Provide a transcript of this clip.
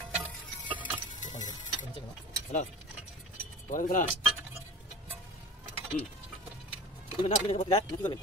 Hello, ওয়ালাইকুম সালাম। হুম, না, কি করবেন?